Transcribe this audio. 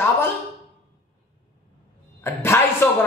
चावल 250 ग्राम।